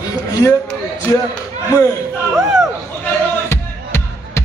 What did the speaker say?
Jedziemy!